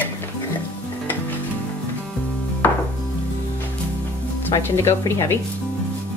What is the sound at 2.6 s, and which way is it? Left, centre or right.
Chopping, left.